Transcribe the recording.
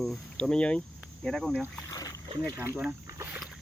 ตัวไม่เยอะ เดี๋ยวได้กล้องเดียวฉันเรียกสามตัวนะ